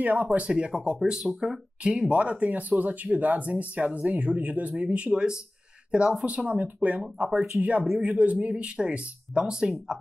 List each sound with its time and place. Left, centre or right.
0.0 s speech: right
0.5 s speech: centre